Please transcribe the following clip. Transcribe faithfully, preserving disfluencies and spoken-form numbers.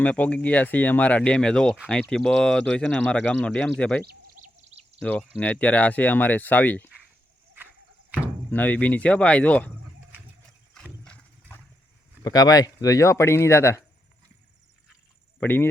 અમે પોગી ગયા છીએ અમારા ડેમે. જો, અહીંથી બધો છે ને અમારા ગામનો ડેમ છે ભાઈ. જો ને અત્યારે આ છે અમારે સાવી નવી બીની છે ભાઈ. જો પક્કા ભાઈ, જોઈજો, પડી નહીં જતા, પડી નહીં.